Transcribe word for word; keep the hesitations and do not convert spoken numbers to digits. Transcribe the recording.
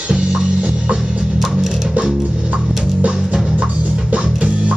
(no speech)